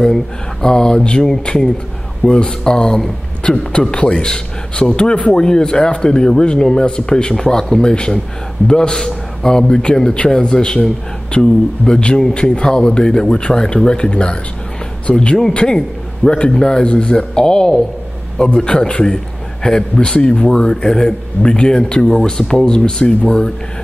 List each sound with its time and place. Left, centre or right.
0.0 s a man's voice: centre; by 15.2 s left
16.3 s speech: left